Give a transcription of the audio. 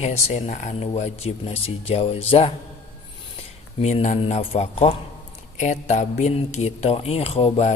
Hesena anu wajibna si jauzah minan nafaqah eta bin kito'i.